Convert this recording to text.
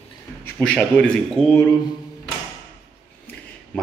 Os puxadores em couro.